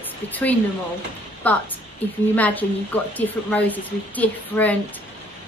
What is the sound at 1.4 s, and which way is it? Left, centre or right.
A woman's voice, centre.